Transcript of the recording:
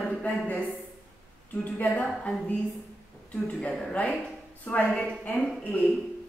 Multiply this two together and these two together, right? So I'll get MA.